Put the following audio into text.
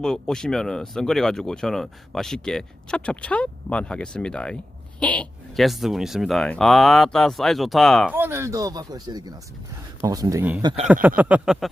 오시면은 썬거리 가지고 저는 맛있게 찹찹찹만 하겠습니다. 게스트분 있습니다. 아따, 사이즈 좋다. 오늘도 밖으로 세리기 났습니다. 반갑습니다.